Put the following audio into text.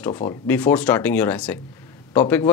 Of all, before starting your essay. Topic.